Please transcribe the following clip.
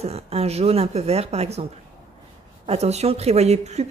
Un jaune un peu vert par exemple. Attention, prévoyez plus